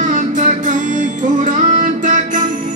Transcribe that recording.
पुरान्तकं।